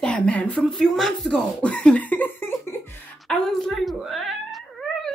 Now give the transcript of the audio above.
That man from a few months ago. I was like, what?